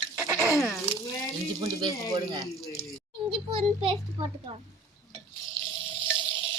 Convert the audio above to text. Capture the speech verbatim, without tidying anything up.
இஞ்சி பூண்டு பேஸ்ட் போடுங்க. இஞ்சி பூண்டு பேஸ்ட் போட்டுக்கலாம்.